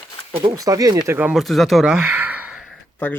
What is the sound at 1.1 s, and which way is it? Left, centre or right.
Speech, right.